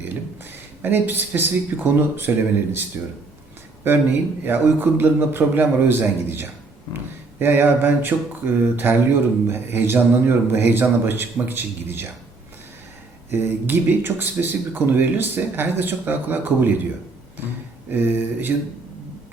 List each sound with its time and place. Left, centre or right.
0.8 s mantra: right
3.8 s mantra: right
13.3 s mantra: right
17.9 s mantra: right